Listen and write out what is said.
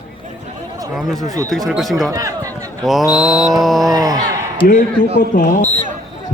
장하민 선수 어떻게 찰 것인가? 와. 12쿼터.